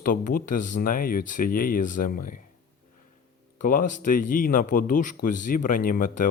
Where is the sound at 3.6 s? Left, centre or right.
Left.